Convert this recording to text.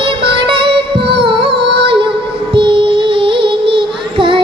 മണൽ പോലും തേങ്ങി.